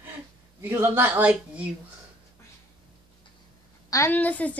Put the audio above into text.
Because I'm not like you. I'm the sister.